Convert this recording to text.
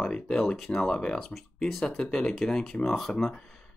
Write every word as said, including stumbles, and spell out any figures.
Var idi, L ikini əlavə yazmışdıq. Bir sətirdə elə girən kimi axırına.